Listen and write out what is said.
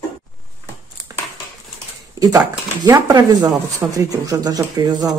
Итак, я провязала, вот смотрите, уже даже привязала.